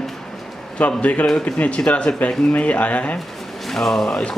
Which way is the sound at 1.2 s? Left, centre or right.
Centre.